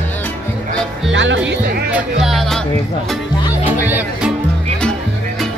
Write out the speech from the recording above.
Ya lo hice.